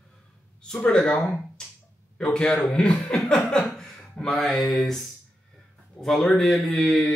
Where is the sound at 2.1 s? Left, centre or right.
Centre.